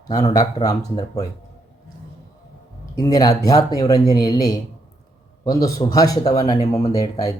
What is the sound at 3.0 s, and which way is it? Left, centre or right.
Speech, centre.